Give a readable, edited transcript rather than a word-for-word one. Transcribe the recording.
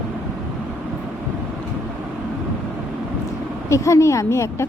এখানে আমি একটা